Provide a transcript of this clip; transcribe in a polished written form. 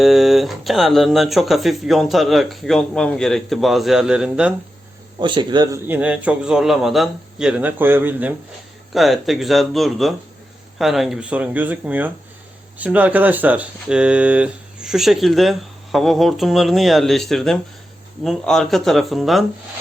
Kenarlarından çok hafif yontarak yontmam gerekti bazı yerlerinden. O şekilde yine çok zorlamadan yerine koyabildim. Gayet de güzel durdu. Herhangi bir sorun gözükmüyor. Şimdi arkadaşlar şu şekilde hava hortumlarını yerleştirdim. Bunun arka tarafından.